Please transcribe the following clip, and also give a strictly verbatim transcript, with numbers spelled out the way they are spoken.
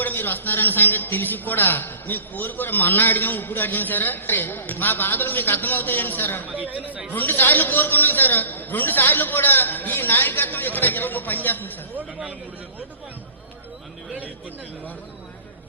కూడా మీరు వస్తున్నారన్న సంగతి తెలిసి కూడా మీ కోరుకోర మొన్న అడిగాం, ఇప్పుడు అడిగాం సార్. మా బాధలు మీకు అర్థమవుతాయని సార్. రెండు సార్లు కోరుకున్నాం సార్. రెండు సార్లు కూడా ఈ నాయకత్వం ఇక్కడ ఇలా పనిచేస్తుంది సార్.